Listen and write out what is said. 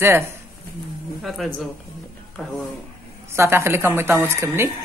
بزاف. من بعد غيتزوقوا قهوة. صافي نخليك أمي طامو تكملي.